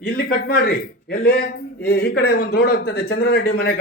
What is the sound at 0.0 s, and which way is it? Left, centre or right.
A man's voice, left.